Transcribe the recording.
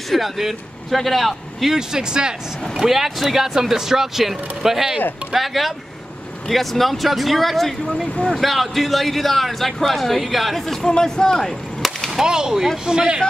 Shit out, dude. Check it out. Huge success. We actually got some destruction, but hey, back up. You got some nunchucks? You want first? You want me first? No, dude, let you do the honors. I crushed it. You got it. This is for my side. Holy shit.